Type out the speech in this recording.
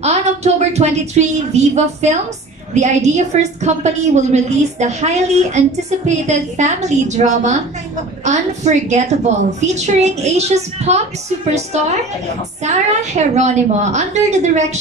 On October 23, Viva Films, the IdeaFirst Company, will release the highly anticipated family drama, Unforgettable, featuring Asia's pop superstar, Sarah Geronimo, under the direction